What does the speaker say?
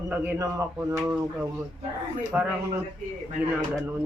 Nag-inom ako ng gamot, parang ginaganon.